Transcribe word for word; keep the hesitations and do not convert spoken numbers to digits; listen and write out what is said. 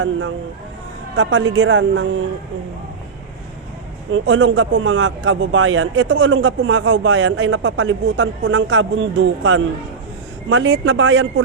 Ng kapaligiran ng mm, Olongapo, mga kababayan. Itong Olongapo, mga kababayan, ay napapalibutan po ng kabundukan. Maliit na bayan po.